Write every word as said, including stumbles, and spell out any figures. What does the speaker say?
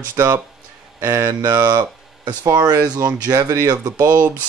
Up. And uh, as far as longevity of the bulbs,